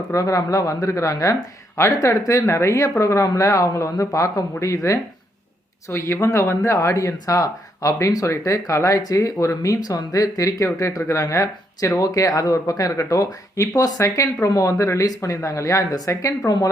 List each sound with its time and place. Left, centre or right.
0.1 s speech: left